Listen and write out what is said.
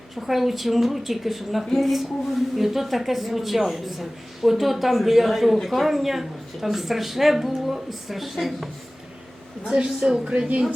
Що хай лучше вмру, тільки щоб напитися. І ото таке случалося. Ото там біля того камня, там страшне було і страшне. Це ж все українці.